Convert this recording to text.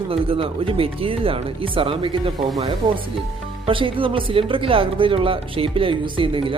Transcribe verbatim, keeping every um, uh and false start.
നൽകുന്ന ഒരു മെറ്റീരിയലാണ് ഈ സെറാമിക്കിന്റെ ഫോമായ പോർസിലിൻ. പക്ഷേ ഇത് നമ്മൾ സിലിണ്ടറിക്കൽ ആകൃതിയിലുള്ള ഷേപ്പിലാണ് യൂസ് ചെയ്യുന്നെങ്കിൽ.